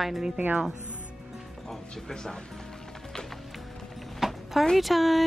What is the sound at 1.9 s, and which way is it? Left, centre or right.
Speech, left.